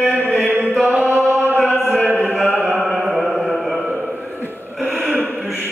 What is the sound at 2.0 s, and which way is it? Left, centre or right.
Music, right.